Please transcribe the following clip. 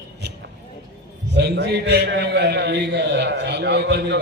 ಸಂಜೆ ಟೈಮ್ನಾಗ ಈಗ ಚಾಲು ಆಯ್ತದ.